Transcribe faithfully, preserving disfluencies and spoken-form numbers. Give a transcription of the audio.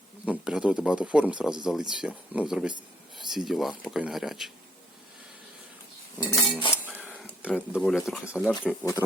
Ну, приготувати багато форм, сразу залити все. Ну, зробити всі діла, поки він гарячий. М, Треба додати трохи солярки.